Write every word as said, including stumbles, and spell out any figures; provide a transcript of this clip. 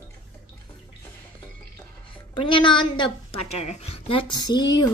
Bring it on the butter. Let's see.